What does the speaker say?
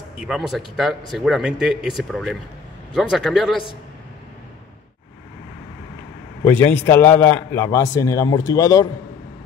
Y vamos a quitar seguramente ese problema. Pues vamos a cambiarlas. Pues ya instalada la base en el amortiguador.